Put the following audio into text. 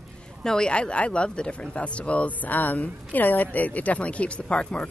No, I love the different festivals. It definitely keeps the park more